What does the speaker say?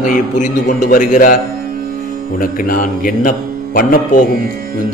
புரிந்து கொண்டு வருகிறார். உனக்கு நான் என்ன பண்ண போகும்? இந்த